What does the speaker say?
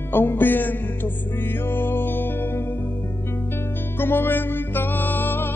A un viento frío como ventana.